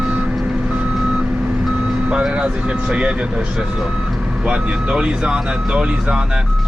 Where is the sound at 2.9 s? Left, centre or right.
Centre.